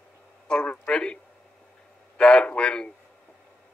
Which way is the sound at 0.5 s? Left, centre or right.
Centre.